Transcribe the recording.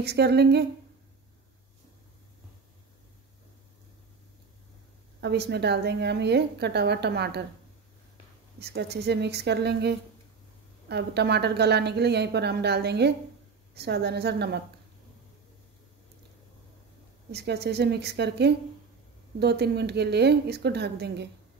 Mix कर लेंगे। अब इसमें डाल देंगे हम ये कटा हुआ टमाटर। इसको अच्छे से मिक्स कर लेंगे। अब टमाटर गलाने के लिए यहीं पर हम डाल देंगे स्वाद अनुसार नमक। इसको अच्छे से मिक्स करके 2-3 मिनट के लिए इसको ढक देंगे।